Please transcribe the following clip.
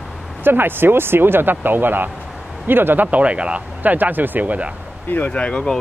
真係少少就得到㗎啦。呢度就得到嚟㗎啦，真係爭少少㗎咋。呢度就係嗰個。